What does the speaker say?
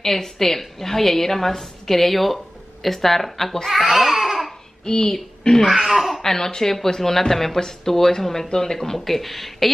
Ay, ayer era más, quería yo estar acostada. Y anoche, pues Luna también pues tuvo ese momento donde como que ella